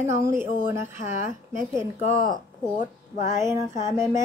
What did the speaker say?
น้องลีโอนะคะ แม่เพนก็โพสต์ไว้นะคะแม่